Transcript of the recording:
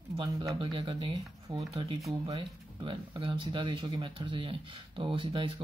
1 बराबर क्या कर देंगे 432/12। अगर हम सीधा रेशो के मेथड से जाएँ तो सीधा इसको।